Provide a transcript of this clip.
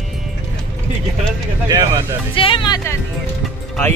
जय माता दी। जय माता दी।